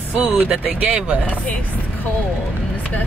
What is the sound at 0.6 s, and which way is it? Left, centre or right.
Speech, right.